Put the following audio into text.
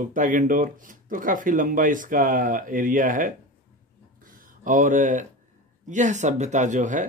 गेंडोर, तो काफ़ी लंबा इसका एरिया है। और यह सभ्यता जो है